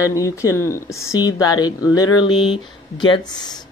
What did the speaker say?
And you can see that it literally gets